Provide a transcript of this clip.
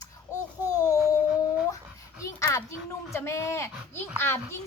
โอ้โห ยิ่งอาบยิ่งนุ่มจ้ะแม่ ยิ่งอาบยิ่ง